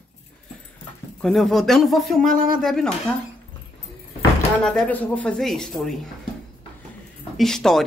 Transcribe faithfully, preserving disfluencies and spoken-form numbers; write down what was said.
Quando eu vou... Eu não vou filmar lá na Deb não, tá? Lá na Deb eu só vou fazer history. História.